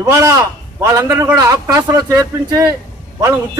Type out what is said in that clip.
ఇవాళ వాళ్ళందరినీ కూడా ఆప్కాస్లో చేర్పించి వాళ్ళ.